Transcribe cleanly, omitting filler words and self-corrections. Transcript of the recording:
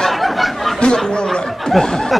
He gonna be running around.